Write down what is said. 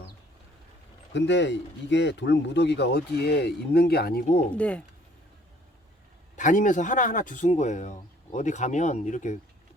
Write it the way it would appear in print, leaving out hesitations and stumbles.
근데 이게 돌무더기가 어디에 있는 게 아니고 네. 다니면서 하나하나 주운 거예요. 어디 가면 이렇게.